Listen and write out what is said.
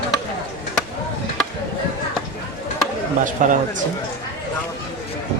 বাঁশ ফাড়া হচ্ছে।